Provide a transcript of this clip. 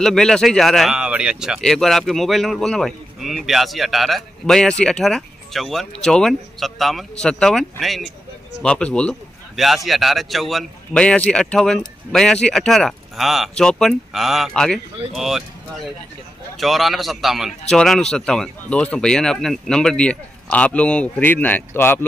मतलब मेला सही जा रहा है। हाँ बढ़िया अच्छा। एक बार आपके मोबाइल नंबर बोलना भाई। 8218 8218 54 54 57 57। नहीं, वापस बोलो। 8218 54 8258 8218 हाँ 54 हाँ आगे और 94 57 94 57। दोस्तों भैया ने अपने नंबर दिए, आप लोगों को खरीदना है तो आप।